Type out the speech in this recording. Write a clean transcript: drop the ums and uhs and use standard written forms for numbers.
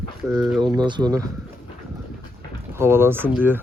Ondan sonra havalansın diye.